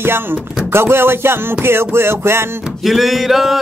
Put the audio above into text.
Yaŋ kɛ guɛ wä cam kiɛ guɛ kuɛn. Ci ley.